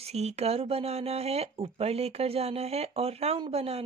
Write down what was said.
C curve बनाना है, ऊपर लेकर जाना है और राउंड बनाना।